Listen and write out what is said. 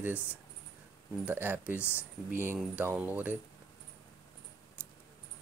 This, the app is being downloaded.